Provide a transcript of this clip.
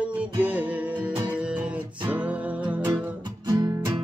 не делится.